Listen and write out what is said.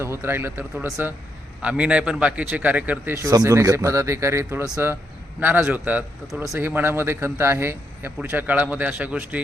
होत राहिलं तर थोडंसं आम्ही नाही पण बाकीचे कार्यकर्ते, शिवसेनेचे घेत नाही. पदाधिकारी थोडंसं नाराज होतात. तर थोडंसं ही मनामध्ये खंत आहे. या पुढच्या काळामध्ये अशा गोष्टी.